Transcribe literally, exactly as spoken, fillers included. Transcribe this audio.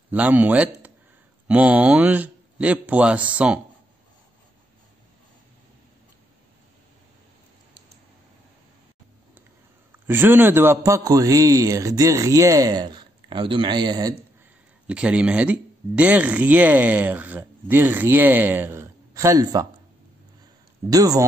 La mouette mange les poissons. Je ne dois pas courir derrière. عاودوا معايا هاد الكلمة هادي، derrière، derrière خلف، devant.